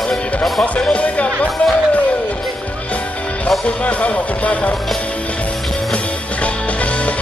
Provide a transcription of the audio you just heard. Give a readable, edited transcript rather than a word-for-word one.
วันนี้นะครับขอเสียงปรบมือให้กับน้องเนย ขอบคุณมากครับขอบคุณมากครับ